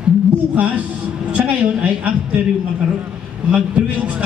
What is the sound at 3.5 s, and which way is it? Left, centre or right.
Speech, right.